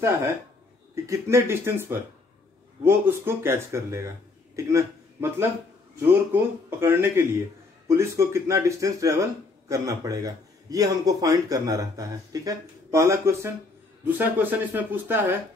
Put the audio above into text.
है कि कितने डिस्टेंस पर वो उसको कैच कर लेगा, ठीक ना। मतलब चोर को पकड़ने के लिए पुलिस को कितना डिस्टेंस ट्रेवल करना पड़ेगा, ये हमको फाइंड करना रहता है, ठीक है। पहला क्वेश्चन। दूसरा क्वेश्चन इसमें पूछता है।